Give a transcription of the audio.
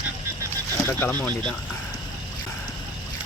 அதோட கிளம்ப வேண்டியதான்.